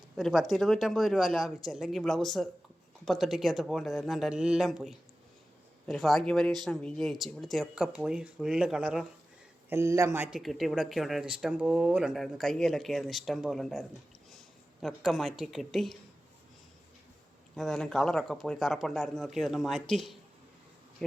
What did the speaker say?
ഒരു 100-250 രൂപ ലാഭിച്ചു. അല്ലെങ്കിൽ ബ്ലൗസ് കുപ്പത്തൊട്ടിക്കകത്ത് പോകേണ്ടത്. എന്നാണ്ടെല്ലാം പോയി. ഒരു ഭാഗ്യപരീക്ഷണം വിജയിച്ച്. ഇവിടുത്തെയൊക്കെ പോയി, ഫുള്ള് കളറ് എല്ലാം മാറ്റി കിട്ടി. ഇവിടെയൊക്കെ ഉണ്ടായിരുന്നു ഇഷ്ടം പോലെ ഉണ്ടായിരുന്നു. കയ്യിലൊക്കെ ആയിരുന്നു ഇഷ്ടം പോലെ ഉണ്ടായിരുന്നു. ഒക്കെ മാറ്റി കിട്ടി. ഏതായാലും കളറൊക്കെ പോയി, കറുപ്പുണ്ടായിരുന്നതൊക്കെ ഒന്ന് മാറ്റി.